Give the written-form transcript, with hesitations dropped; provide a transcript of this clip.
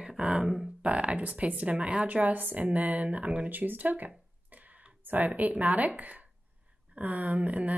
But I just pasted in my address and then I'm going to choose a token. So I have 8 Matic, and then